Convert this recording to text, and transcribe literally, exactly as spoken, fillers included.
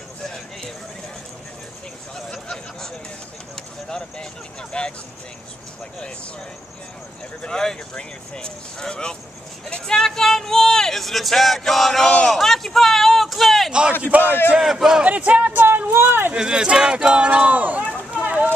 Hey, everybody things. They're not abandoning their bags and things like this. Right? Everybody out here, bring your things. All right, Will. An attack on one is an attack on all. Occupy Oakland! Occupy Tampa! An attack on one is an attack on all.